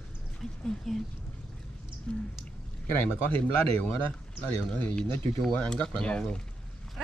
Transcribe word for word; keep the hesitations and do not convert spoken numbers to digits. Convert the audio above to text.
Cái này mà có thêm lá điều nữa đó, lá điều nữa thì nó chua chua ăn rất là ngon luôn.